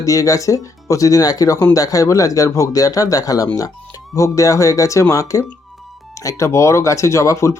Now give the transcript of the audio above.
দিয়ে গেছে। প্রতিদিন একই রকম দেখায় বলে আজকে আর ভোগ দেওয়াটা দেখালাম না। ভোগ দেওয়া হয়ে গেছে মাকে। একটা বড় গাছে জবা ফুল।